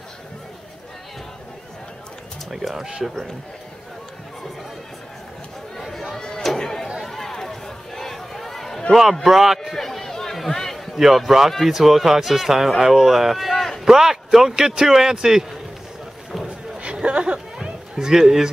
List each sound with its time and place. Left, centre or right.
2.5 s speech: centre
5.8 s a sound: centre
6.4 s chatter: centre
7.0 s run: centre
9.1 s speech: centre
9.8 s a sound: centre
11.0 s speech: centre
13.5 s run: centre
13.8 s speech: centre
16.7 s a sound: right